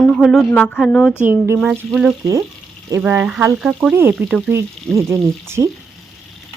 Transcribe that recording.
হলুদ মাখানো চিংড়ি মাছগুলোকে এবার হালকা করে এপিটোপিট ভেজে নিচ্ছি।